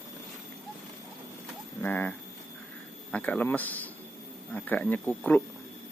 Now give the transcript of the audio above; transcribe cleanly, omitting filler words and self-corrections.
Nah, agak lemes, agak nyekukruk.